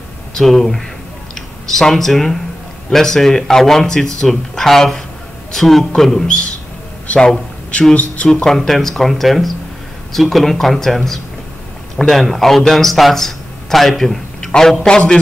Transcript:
to something. Let's say I want it to have two columns, so I'll choose two column content, and then I'll then start typing. I'll pause this.